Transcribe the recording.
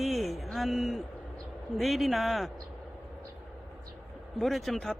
한 내일이나 모레쯤 다.